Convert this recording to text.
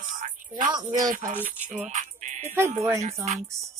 They don't really play, they play boring songs.